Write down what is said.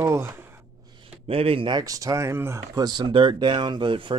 Maybe next time put some dirt down, but for